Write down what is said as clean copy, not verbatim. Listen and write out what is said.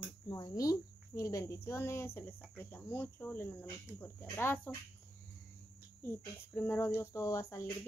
Noemí. Mil bendiciones, se les aprecia mucho, les mandamos un fuerte abrazo. Y pues primero Dios todo va a salir bien.